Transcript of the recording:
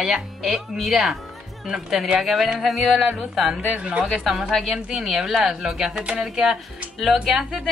Mira, no, tendría que haber encendido la luz antes, ¿no? Que estamos aquí en tinieblas. Lo que hace tener que... Lo que hace